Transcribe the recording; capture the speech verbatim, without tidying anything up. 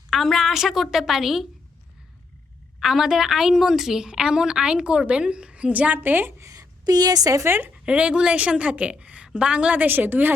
আমরা আশা করতে পারি আমাদের আইনমন্ত্রী এমন আইন করবেন যাতে পিএসএফ এর রেগুলেশন থাকে। বাংলাদেশে দুই।